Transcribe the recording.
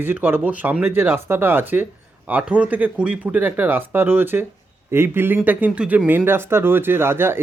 Visit করাবো। সামনের যে রাস্তাটা আছে 18 থেকে 20 ফুটের একটা রাস্তা রয়েছে। এই বিল্ডিংটা কিন্তু যে মেন রাস্তা রয়েছে রাজা।